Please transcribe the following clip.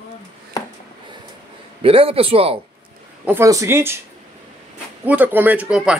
Beleza, pessoal? Vamos fazer o seguinte. Curta, comente, compartilhe.